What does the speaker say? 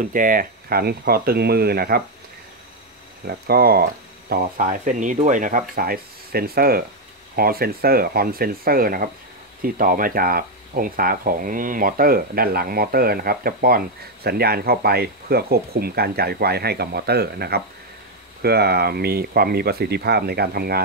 กุญแจขันพอตึงมือนะครับ แล้วก็ต่อสายเส้นนี้ด้วยนะครับ สายเซ็นเซอร์ Hall sensor Hall sensor นะครับ ที่ต่อมาจากองศาของมอเตอร์ ด้านหลังมอเตอร์นะครับ จะป้อนสัญญาณเข้าไปเพื่อควบคุมการจ่ายไฟให้กับมอเตอร์นะครับ เพื่อมีความมีประสิทธิภาพในการทำงาน